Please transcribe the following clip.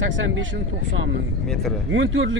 85 ming, 90 ming. Metri. 14.